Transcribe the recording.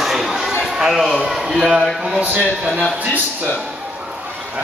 Alors, il a commencé à être un artiste.